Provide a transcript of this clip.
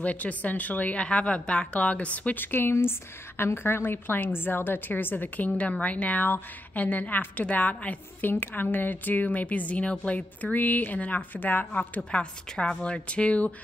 Switch, essentially. I have a backlog of Switch games. I'm currently playing Zelda Tears of the Kingdom right now. And then after that, I think I'm going to do maybe Xenoblade 3. And then after that, Octopath Traveler 2.